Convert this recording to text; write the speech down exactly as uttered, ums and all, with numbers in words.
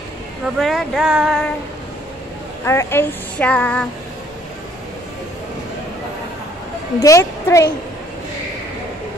Labrador. Air Asia. Gate three.